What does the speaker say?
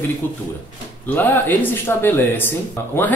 Agricultura. Lá eles estabelecem uma